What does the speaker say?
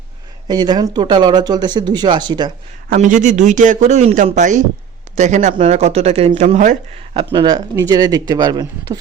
এই যে দেখেন টোটাল অর্ডার চলতেছে 280টা। আমি যদি 2 টাকা করেও ইনকাম পাই, দেখেন আপনারা কত টাকা ইনকাম হয়, আপনারা নিজেরাই দেখতে পারবেন। তো।